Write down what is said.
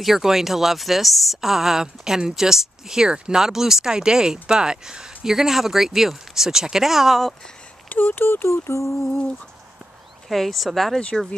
You're going to love this. And just here, not a blue sky day, but you're going to have a great view. So check it out. Do, do, do, do. Okay, so that is your view.